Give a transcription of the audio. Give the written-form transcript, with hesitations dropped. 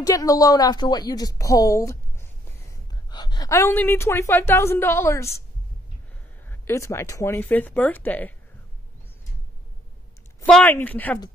Getting the loan after what you just pulled. I only need $25,000. It's my 25th birthday. Fine, you can have the